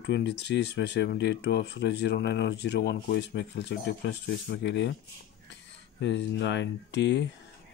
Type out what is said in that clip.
23 इसमें 78 तो आप 09 और 01 को इसमें खेल सकते हैं फ्रेंड्स। तो इसमें के लिए 90।